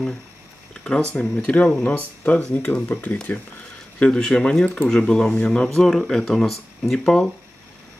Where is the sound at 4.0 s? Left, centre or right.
Centre.